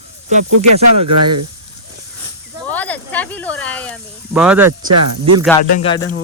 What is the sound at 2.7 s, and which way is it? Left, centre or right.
Snake, centre.